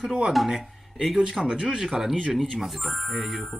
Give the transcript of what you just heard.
フロアのね、営業時間が10時から22時までというこ